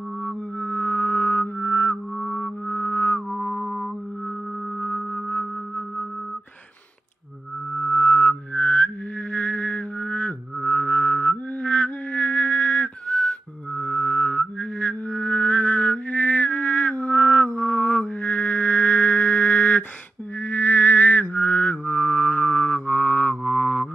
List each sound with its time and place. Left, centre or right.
0.2 s music: left
2.2 s music: left
2.7 s music: left
4.8 s music: left
7.7 s music: left
20.4 s mantra: left